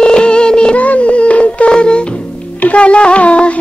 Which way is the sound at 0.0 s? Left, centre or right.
Left.